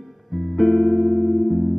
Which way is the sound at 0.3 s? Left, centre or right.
Centre.